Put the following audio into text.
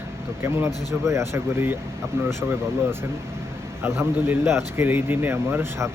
তো কেমন আছেন সবাই? আশা করি আপনারা সবাই ভালো আছেন। আলহামদুলিল্লাহ, আজকের এই দিনে আমার 7